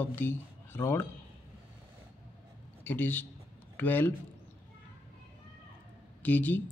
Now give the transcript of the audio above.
Of the rod, it is 12 kg.